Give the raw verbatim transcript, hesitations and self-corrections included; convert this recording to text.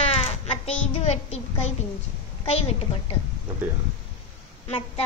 மற்ற இது வெட்டி கை பிஞ்சு கை வெட்டுப்பட்டு. அப்படியா? மற்ற.